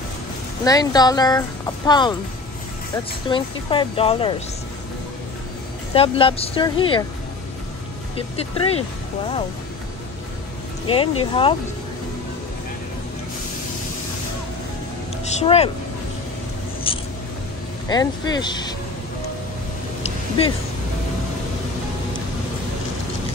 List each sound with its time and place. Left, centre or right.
0.7 s speech: centre
3.3 s speech: centre
5.9 s speech: centre
8.4 s speech: centre
10.9 s speech: centre
15.2 s speech: centre
16.9 s a sound: centre
17.8 s speech: centre
20.0 s a sound: centre